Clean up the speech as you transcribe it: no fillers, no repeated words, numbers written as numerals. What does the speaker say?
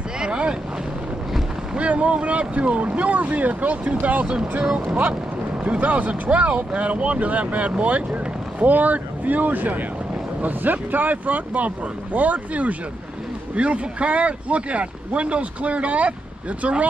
All right. We are moving up to a newer vehicle, 2002, what? 2012, add a one to that bad boy. Ford Fusion. A zip tie front bumper, Ford Fusion. Beautiful car. Look at it. Windows cleared off. It's a